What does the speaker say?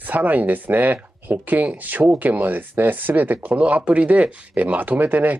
さらにですね、保険、証券までですね、すべてこのアプリでまとめてね、